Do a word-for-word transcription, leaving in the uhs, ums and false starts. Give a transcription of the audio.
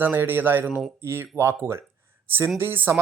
നേടിയതായിരുന്നു ഈ വാക്കുകൾ. സിന്ധി.